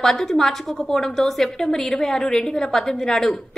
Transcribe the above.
పద్ధతి మార్చుకోకపోవడంతో సెప్టెంబర్ 26, 2018 నాడు.